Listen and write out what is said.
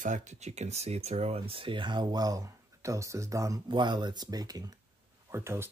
The fact that you can see through and see how well the toast is done while it's baking or toasting.